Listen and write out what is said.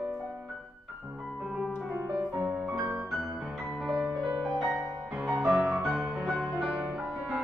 (no speech)